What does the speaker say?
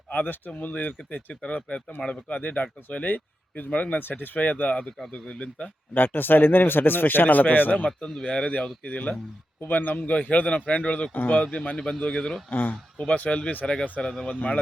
ಆದಷ್ಟು ಮುಂದೆ ಇದಕ್ಕಿಂತ ಹೆಚ್ಚಿಗೆ ತರೋ ಪ್ರಯತ್ನ ಮಾಡಬೇಕು. ಅದೇ ಡಾಕ್ಟರ್ ಸಾಯಿಲೇ ಯೂಸ್ ಮಾಡೋಕೆ ನಾನು ಸ್ಯಾಟಿಸ್ಫೈ ಅದ ಅದಕ್ಕೆ ಅದರಿಂದ. ಡಾಕ್ಟರ್ ಸಾಯಿಲಿಂದ ನಿಮ್ಗೆ ಸ್ಯಾಟಿಸ್ಫ್ಯಾಕ್ಷನ್ ಅಲ್ಲ? ಅದ. ಮತ್ತೊಂದು ಬೇರೆದು ಯಾವುದಕ್ಕೂ ಇದಿಲ್ಲ. ಕುಬ ನಮ್ಗೆ ಹೇಳ್ದೆ, ನಮ್ಮ ಫ್ರೆಂಡ್ ಹೇಳ್ದು, ಕುಬ್ಬ ಮೊನ್ನೆ ಬಂದು ಹೋಗಿದ್ರು. ಕುಬಾ ಸಾಯಿಲ್ ಬಿ ಸರಿಯಾಗ ಸರ್, ಅದು ಒಂದು.